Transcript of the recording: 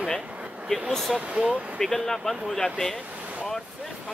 है कि उस वक्त वो पिघलना बंद हो जाते हैं और सिर्फ।